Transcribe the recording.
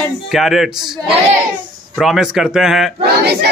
Cadets promise करते हैं।